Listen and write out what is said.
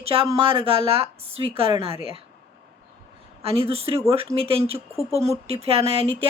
मार्गाला स्वीकारणाऱ्या. आणि दुसरी गोष्ट, मी त्यांची खूप मोठी फॅन आहे आणि त्या.